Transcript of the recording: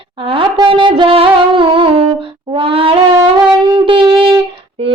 आपण जाऊ वाळवंटी.